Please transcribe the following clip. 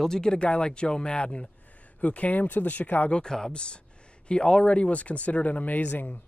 You get a guy like Joe Maddon, who came to the Chicago Cubs. He already was considered an amazing